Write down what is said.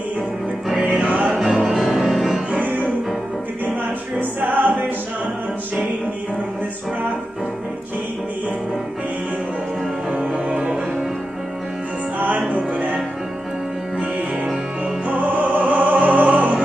From the great unknown. You could be my true salvation, unchain me from this rock and keep me from being alone. 'Cause I'm no good at being alone.